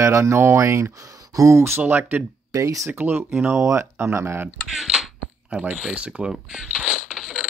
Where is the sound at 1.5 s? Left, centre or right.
Right.